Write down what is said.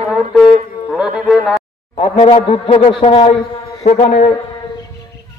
মুহূর্তে নদীতে না। আপনারা দুর্যোগের সময় সেখানে।